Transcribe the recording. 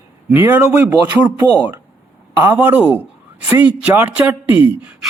99 বছর পর আবারও সেই চারটি।